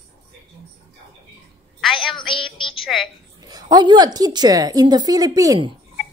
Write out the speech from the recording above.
I am a teacher. Oh, you are a teacher in the Philippines.